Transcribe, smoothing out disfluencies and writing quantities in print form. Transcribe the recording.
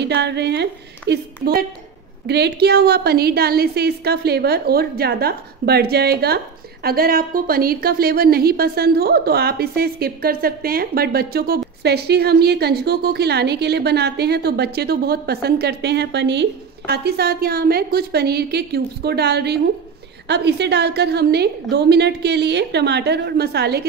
डाल रहे हैं। इस ग्रेट किया हुआ पनीर डालने से इसका फ्लेवर और ज़्यादा बढ़ जाएगा। अगर आपको पनीर का फ्लेवर नहीं पसंद हो तो आप इसे स्किप कर सकते हैं, बट बच्चों को स्पेशली हम ये कंजकों को खिलाने के लिए बनाते हैं तो बच्चे तो बहुत पसंद करते हैं पनीर। साथ ही साथ यहाँ मैं कुछ पनीर के क्यूब्स को डाल रही हूँ। अब इसे डालकर हमने 2 मिनट के लिए टमाटर और मसाले के